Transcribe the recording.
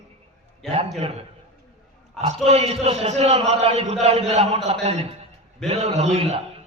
ಯಾರು ಕೇಳ್ಬೇಕು? ಅಷ್ಟೋ ಇಷ್ಟೋ ಶಶಿರಲ್ಲಿ ಮಾತಾಡಿ ಗುದ್ದಾಡಿ ಬೇರೆ ಅಮೌಂಟ್ ತರ್ತಾ ಇದೀನಿ, ಬೇರೆಯವ್ರಿಗೆ ಅದು ಇಲ್ಲ.